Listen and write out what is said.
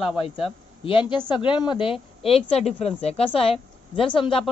लावायचा. यांच्या सगळ्यांमध्ये एकचा डिफरन्स आहे. कसा आहे? जर समजा आपण